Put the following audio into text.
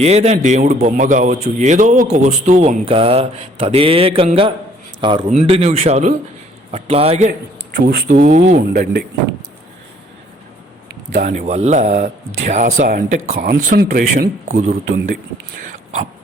ఏదైనా దేవుడు బొమ్మ కావచ్చు, ఏదో ఒక వస్తువు వంక తదేకంగా ఆ 2 నిమిషాలు అట్లాగే చూస్తూ ఉండండి. దానివల్ల ధ్యాస అంటే కాన్సన్ట్రేషన్ కుదురుతుంది.